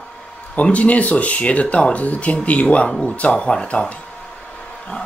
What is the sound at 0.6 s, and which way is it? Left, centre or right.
Speech, left.